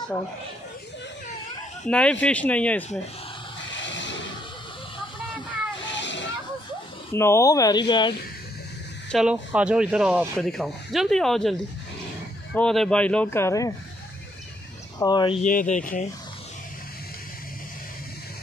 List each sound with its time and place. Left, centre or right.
1.9 s speech: centre
3.8 s a sound: left
5.9 s vehicle: left
7.1 s speech: centre
9.1 s speech: centre
12.5 s speech: centre
15.0 s speech: centre
15.4 s speech: left